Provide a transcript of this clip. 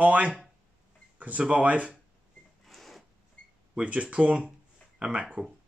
I can survive with just prawn and mackerel.